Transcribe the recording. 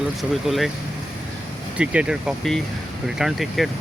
ছবি তোলে, টিকিটের copy, return ticket.